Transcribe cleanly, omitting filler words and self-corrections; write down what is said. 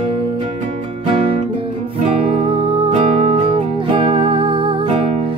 難放下。